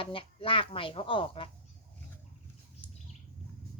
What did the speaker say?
เนี่ยรากใหม่เขาออกแล้ว